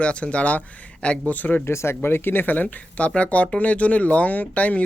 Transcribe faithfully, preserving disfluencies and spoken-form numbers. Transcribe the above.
আছেন যারা এক বছরের ড্রেস একবারে কিনে ফেলেন, তো আপনারা কটনের জন্য লং টাইম।